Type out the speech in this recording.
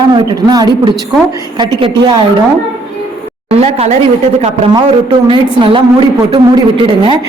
விட்டுட்டுனா அடி பிடிச்சிக்கும், கட்டி கட்டியாக ஆகிடும். நல்லா கலரி விட்டதுக்கு அப்புறமா ஒரு 2 மினிட்ஸ் நல்லா மூடி போட்டு மூடி விட்டுடுங்க.